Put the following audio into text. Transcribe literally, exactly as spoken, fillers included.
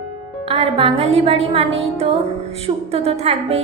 আর বাঙালি বাড়ি মানেই তো শুক্তো তো থাকবেই।